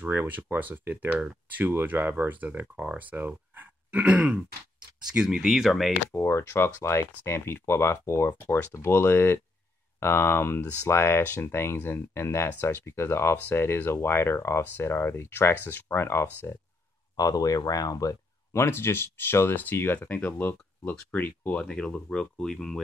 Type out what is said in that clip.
Rear, which of course will fit their two-wheel drive versions of their car. So, excuse me, these are made for trucks like Stampede 4x4, of course, the Bullet, the Slash and things and that such, because the offset is a wider offset, or the Traxxas front offset all the way around. But wanted to just show this to you guys. I think the look looks pretty cool. I think it'll look real cool even